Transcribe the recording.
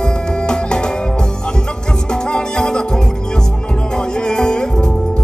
A nab kãsem kãar yãgda kõn wudg yãsg no-raoog ye.